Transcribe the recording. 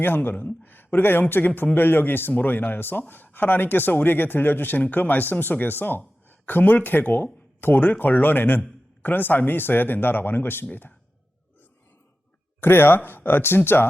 중요한 것은 우리가 영적인 분별력이 있음으로 인하여서 하나님께서 우리에게 들려주시는 그 말씀 속에서 금을 캐고 돌을 걸러내는 그런 삶이 있어야 된다라고 하는 것입니다. 그래야 진짜